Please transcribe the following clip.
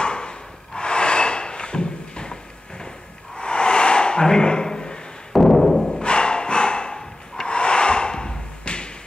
Arriba.